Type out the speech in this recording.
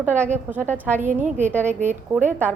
ওটার আগে খোসাটা ছাড়িয়ে নিয়ে গ্রেটারে গ্রেট করে তার।